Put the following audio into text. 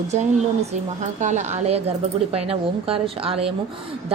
ఉజ్జయినిలోని శ్రీ మహాకాల ఆలయ గర్భగుడి పైన ఓంకారేశ్వర ఆలయము.